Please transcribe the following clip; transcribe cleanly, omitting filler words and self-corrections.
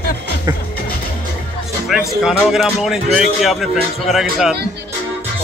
Friends, खाना वगैरह हम लोगों ने एंजॉय किया अपने फ्रेंड्स वगैरह के साथ।